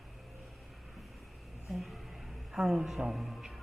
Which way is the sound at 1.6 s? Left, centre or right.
Centre.